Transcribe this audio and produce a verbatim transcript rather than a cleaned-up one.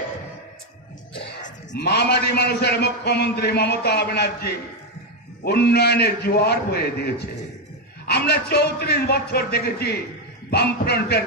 মামাটি মানুষের মুখ্যমন্ত্রী মমতা ব্যানার্জি উন্নয়নের জোয়ার বয়ে দিয়েছে। আমরা চৌত্রিশ বছর দেখেছি বামফ্রন্টের।